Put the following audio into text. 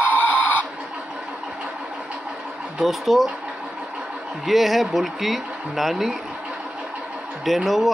दोस्तों ये है बुल की नानी डेनोवो